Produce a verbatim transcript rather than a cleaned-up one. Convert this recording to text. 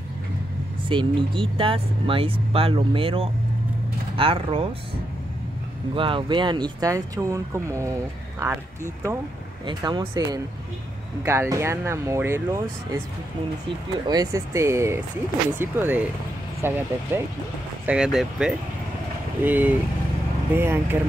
Semillitas, maíz palomero, arroz. Guau, vean, y está hecho un como arquito. Estamos en Galeana, Morelos. Es municipio, es este, sí, municipio de Zacatepec, ¿no? Zacatepec. Y vean qué hermoso.